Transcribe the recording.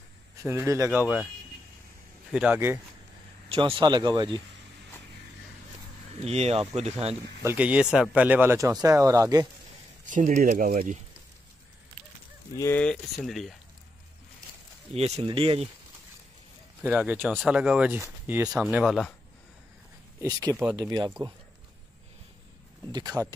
सिंदड़ी लगा हुआ है, फिर आगे चौंसा लगा हुआ है जी। ये आपको दिखाएं, बल्कि ये सब पहले वाला चौंसा है और आगे सिंदड़ी लगा हुआ है जी। ये सिंदड़ी है, ये सिंदड़ी है जी। फिर आगे चौंसा लगा हुआ है जी, ये सामने वाला। इसके पौधे भी आपको दिखाते।